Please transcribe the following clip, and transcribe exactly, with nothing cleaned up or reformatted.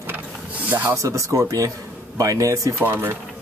The House of the Scorpion by Nancy Farmer.